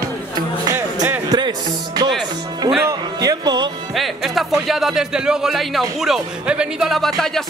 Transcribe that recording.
3, 2, 1, tiempo. Esta follada desde luego la inauguro. He venido a la batalla.